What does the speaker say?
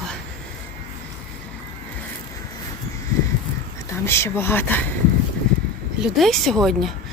Там ще багато людей сьогодні.